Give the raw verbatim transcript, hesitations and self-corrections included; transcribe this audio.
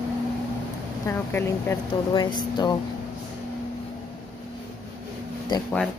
Tengo que limpiar todo esto. Este cuarto.